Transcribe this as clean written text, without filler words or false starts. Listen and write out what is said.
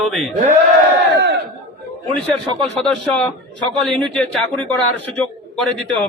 হবে। পুলিশের সকল সদস্য সকল ইউনিটে চাকরি করার সুযোগ করে দিতে হবে।